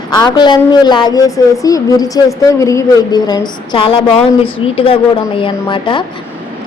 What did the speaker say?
ఆకులన్నీ లాగేసేసి విరిచేస్తే విరిగిపోయింది ఫ్రెండ్స్. చాలా బాగుంది, స్వీట్గా కూడా ఉన్నాయి అన్నమాట.